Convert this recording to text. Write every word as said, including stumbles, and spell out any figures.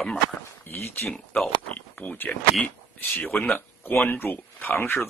码，一镜到底不剪辑。喜欢的关注唐诗。